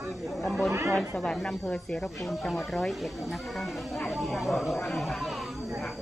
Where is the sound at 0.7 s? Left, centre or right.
Right.